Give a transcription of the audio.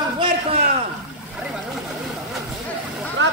¡Fuerza!